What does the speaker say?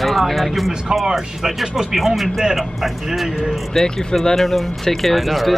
Oh, I got to give him his car. She's like, you're supposed to be home in bed. I'm like, yeah, yeah. Thank you for letting him take care of his business.